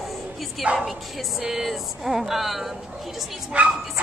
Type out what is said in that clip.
He's giving me kisses. He just needs work. It's